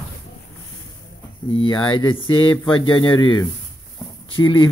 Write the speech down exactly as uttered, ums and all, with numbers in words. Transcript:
Jaj, de szép vagy, gyönyörű. Csili.